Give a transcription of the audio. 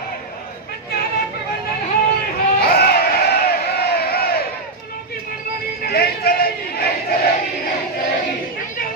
विद्यालय प्रबंधन हाय हाय। स्कूलों की मनमानी नहीं चलेगी, नहीं चलेगी, नहीं चलेगी।